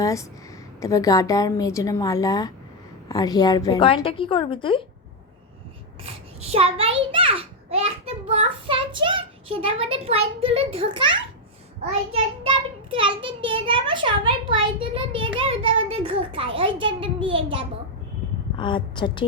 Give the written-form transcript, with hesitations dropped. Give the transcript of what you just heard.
তারপর গার্ডার, মেয়ের জন্য মালা আর হেয়ার ব্যান্ড। কয়েনটা কি করবি তুই? সবাই না ওই একটা বক্স আছে, সেটার মধ্যে পয়েন্টগুলো ঢোকায়, ওই জন্য আমি কালকে নিয়ে যাবো। সবাই পয়েন্টগুলো নিয়ে যাবে, ওটার মধ্যে ঢোকায়, ওই জন্য নিয়ে যাবো। আচ্ছা, ঠিক।